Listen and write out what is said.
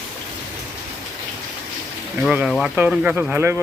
हे बघा, वातावरण कसं झालंय बघ.